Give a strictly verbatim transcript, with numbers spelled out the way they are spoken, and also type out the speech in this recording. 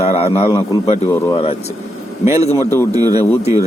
அதனால நான் குளிப்பாட்டி ஒரு வாரம் ஆச்சு. மேலுக்கு மட்டும் ஊற்றி விடுறேன் ஊற்றி விடுறேன்.